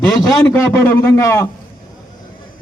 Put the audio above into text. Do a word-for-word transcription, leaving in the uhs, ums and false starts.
దేశాన్ని కాపాడే విధంగా.